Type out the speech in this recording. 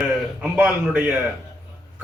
அம்பாளினுடைய.